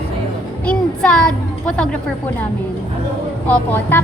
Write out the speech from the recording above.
Sa photographer po namin. Opo.